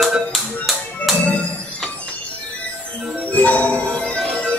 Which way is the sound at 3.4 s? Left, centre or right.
Left.